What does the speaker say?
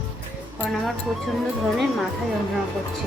কারণ আমার প্রচণ্ড ধরনের মাথা যন্ত্রণা করছে।